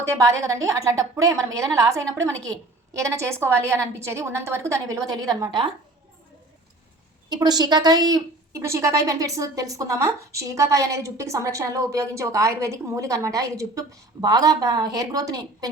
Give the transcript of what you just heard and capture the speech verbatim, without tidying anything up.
బాధే కదండి. అట్లాంటప్పుడే మనం ఏదైనా లాస్ అయినప్పుడే మనకి ఏదైనా చేసుకోవాలి అని అనిపించేది. ఉన్నంత వరకు దాని విలువ తెలియదు అనమాట. ఇప్పుడు షీకాకాయ ఇప్పుడు షీకాకాయ బెనిఫిట్స్ తెలుసుకుందామా? షీకాకాయ అనేది జుట్టుకి సంరక్షణలో ఉపయోగించే ఒక ఆయుర్వేదిక్ మూలిక అనమాట. ఇది జుట్టు బాగా హెయిర్ గ్రోత్ని.